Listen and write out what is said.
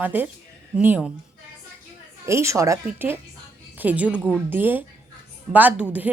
আমাদের নিয়ম। এই সরা পিঠে খেজুর গুড় দিয়ে বা দুধের।